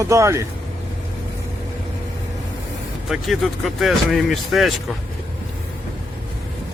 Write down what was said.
Далі. Такі тут котежне містечко.